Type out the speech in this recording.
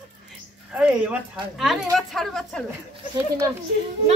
আরে এবার ছাড়। আরে এবার ছাড়ো, এবার ছাড়ো। হয়েছে না।